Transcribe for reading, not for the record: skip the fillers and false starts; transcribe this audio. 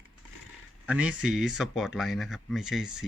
อันนี้สีสปอตไลท์นะครับ ไม่ใช่สี